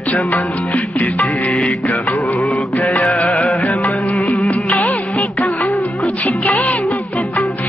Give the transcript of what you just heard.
चमन किसी का हो गया है मन। कैसे कहूँ कुछ कह न सकूं।